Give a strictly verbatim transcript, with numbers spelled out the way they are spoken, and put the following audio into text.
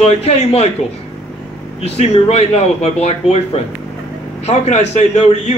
Like, Kenny Michael, you see me right now with my black boyfriend. How can I say no to you?